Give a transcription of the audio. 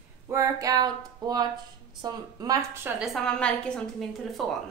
Workout watch som matchar, det är samma märke som till min telefon.